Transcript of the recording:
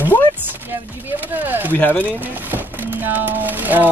What? Yeah, would you be able to? Do we have any in here? No.